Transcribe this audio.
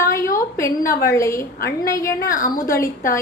பெண்ணவளே அன்னையென அமுதளித்தாய்.